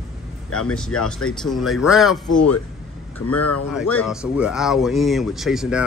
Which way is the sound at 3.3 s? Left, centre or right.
Left.